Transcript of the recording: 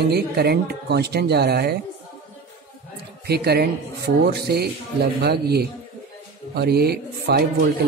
Current constant जा रहा है, फिर करंट 4 से लगभग ये और ये 5 वोल्ट के।